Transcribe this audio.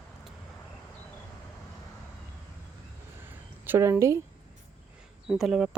చూడండి, అంతలో.